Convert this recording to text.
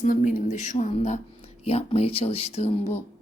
Benim de şu anda yapmaya çalıştığım bu.